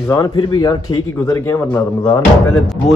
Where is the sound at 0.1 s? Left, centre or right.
Centre.